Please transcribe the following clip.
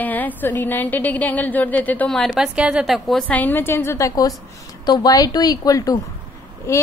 हैं, sorry 90 degree angle जोड़ देते तो हमारे पास क्या आ जाता है, कोस साइन में चेंज होता है कोस। तो y2 equal to A।